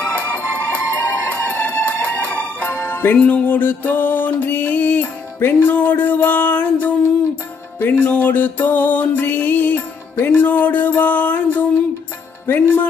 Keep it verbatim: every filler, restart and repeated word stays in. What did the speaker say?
பெண்ணோடு தோன்றி பெண்ணோடு வாழ்ந்தும், பெண்ணோடு தோன்றி பெண்ணோடு வாழ்ந்தும் பெண்ம.